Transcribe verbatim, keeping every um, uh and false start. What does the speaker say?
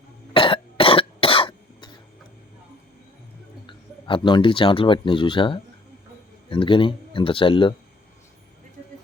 అతని ఒంటికి చెమటలు పట్టినాయి చూసా, ఎందుకని ఇంత చలిలో?